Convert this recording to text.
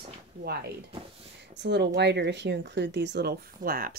Wide. It's a little wider if you include these little flaps.